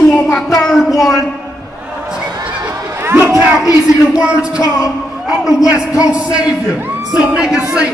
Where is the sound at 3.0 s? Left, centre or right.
Right.